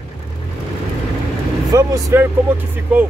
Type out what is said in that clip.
Vamos ver como que ficou.